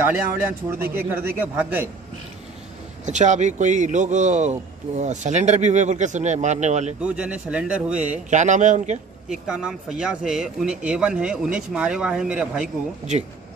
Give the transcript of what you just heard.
गाड़ियाँ वाड़ियाँ छोड़ दे के कर दे के भाग गए। अच्छा, अभी कोई लोग सिलेंडर भी हुए बोल के सुने मारने वाले? दो जने सिलेंडर हुए। क्या नाम है उनके? एक का नाम फैयाज है, उन्हें A1 है, उन्हें मारे हुआ है मेरे भाई को। जी।